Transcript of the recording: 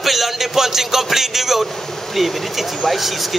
Pill on the punching, complete the road. Play with the titty, why she's skin.